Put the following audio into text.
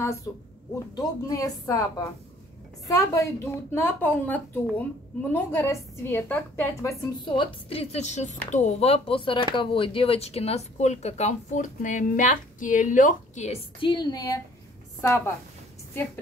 Нас удобные саба. Саба идут на полноту, много расцветок, 5800 с 36 по 40. Девочки, насколько комфортные, мягкие, легкие, стильные саба. Всех.